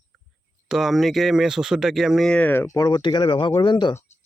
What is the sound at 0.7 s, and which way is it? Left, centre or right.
A man's voice, centre.